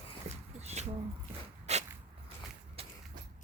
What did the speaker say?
Пішла.